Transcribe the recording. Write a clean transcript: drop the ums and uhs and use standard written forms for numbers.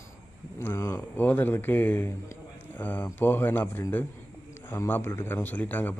ஓதுறதுக்கு போக வேணாம் அப்படின்ட்டு மாப்பிள்ளை வீட்டுக்காரங்க சொல்லிட்டாங்க.